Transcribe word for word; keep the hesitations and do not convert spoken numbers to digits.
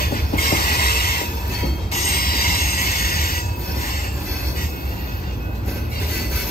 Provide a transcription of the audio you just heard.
(no speech)